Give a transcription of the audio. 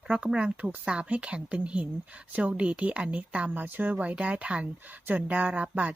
เพราะกำลังถูกสาปให้แข็งเป็นหิน โชคดีที่อนิกตามมาช่วยไว้ได้ทัน จนได้รับบาด